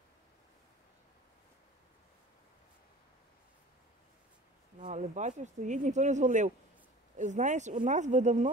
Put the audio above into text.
Ну, але бачиш, стоїть, ніхто не звалив. Знаєш, у нас би давно.